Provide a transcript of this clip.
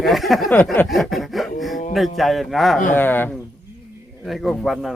ในใจนะ เออ ในความฝันน่ะ